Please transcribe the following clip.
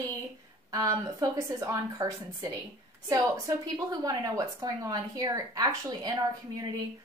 Focuses on Carson City. So people who want to know what's going on here, actually in our community.